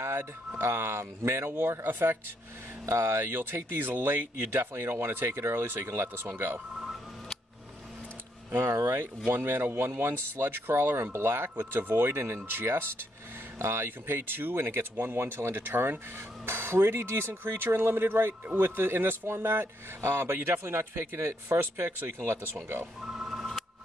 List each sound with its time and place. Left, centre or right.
0.0 s a sound: right
0.6 s speech: right
1.5 s speech: right
2.9 s speech: right
8.5 s speech: right
9.3 s speech: right
23.1 s a sound: centre